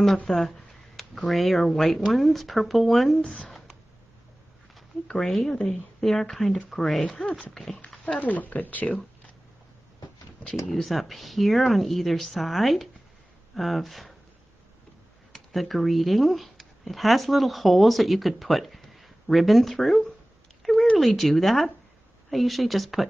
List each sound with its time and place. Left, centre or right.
0.3 s speech: centre
3.3 s a sound: centre
5.0 s speech: centre
7.2 s speech: centre
8.2 s speech: left
10.7 s speech: centre
15.3 s speech: centre
20.6 s a sound: centre
21.0 s speech: centre